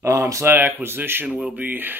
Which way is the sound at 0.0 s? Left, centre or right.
Right.